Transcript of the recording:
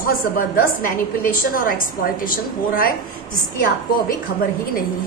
बहुत जबरदस्त मैनिपुलेशन और एक्सप्लॉयटेशन हो रहा है जिसकी आपको अभी खबर ही नहीं है।